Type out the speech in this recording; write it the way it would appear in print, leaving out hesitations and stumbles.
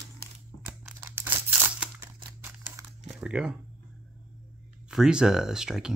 There we go. Frieza striking.